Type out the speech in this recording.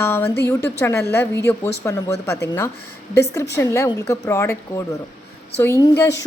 நான் வந்து யூடியூப் சேனலில் வீடியோ போஸ்ட் பண்ணும்போது பார்த்தீங்கன்னா டிஸ்கிரிப்ஷனில் உங்களுக்கு ப்ராடக்ட் கோட் வரும். ஸோ இங்கே.